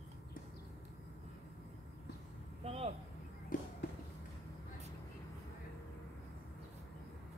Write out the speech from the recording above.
3-2。